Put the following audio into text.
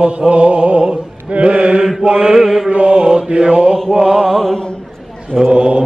Del pueblo, tío Juan.